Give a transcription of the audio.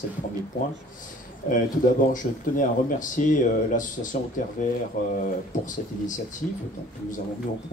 C'est le premier point. Tout d'abord, je tenais à remercier l'association Terre Vert pour cette initiative. Donc, nous avons mis au point.